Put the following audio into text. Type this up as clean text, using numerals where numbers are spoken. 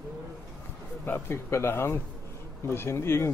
Bleibt mich bei der Hand. Wir sind irgendwie.